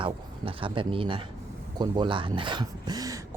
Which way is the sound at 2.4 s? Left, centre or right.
Centre.